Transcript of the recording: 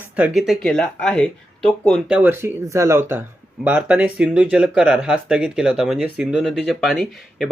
स्थगित केला आहे, तो कोणत्या वर्षी झाला होता? भारताने सिंधू जल करार हा स्थगित केला होता, म्हणजे सिंधू नदीचे पाणी हे.